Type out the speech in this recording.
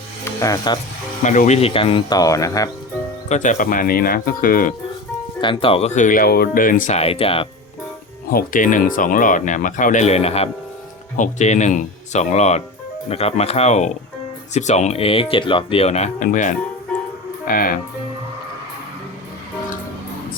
ครับ มาดูวิธีการต่อนะครับ ก็จะประมาณนี้นะ ก็คือ การต่อก็คือเราเดินสายจาก 6J1 2 หลอดเนี่ยมาเข้าได้เลยนะครับ 6J1 2 หลอดนะครับ มาเข้า 12AX 7 หลอดเดียวนะเพื่อนๆ